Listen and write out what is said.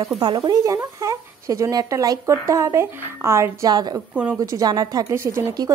খুব ভালো করেই জানো, হ্যাঁ, সেজন্য একটা লাইক করতে হবে। আর যার কোনো কিছু জানার থাকলে সেজন্য কী।